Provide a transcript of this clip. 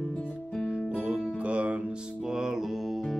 On kans valo.